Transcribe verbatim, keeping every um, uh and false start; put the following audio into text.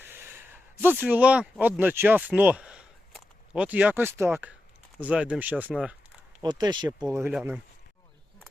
Зацвіла одночасно. От якось так. Зайдемо зараз на оте ще поле глянемо.